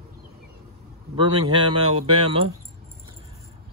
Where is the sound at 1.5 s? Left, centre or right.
Centre.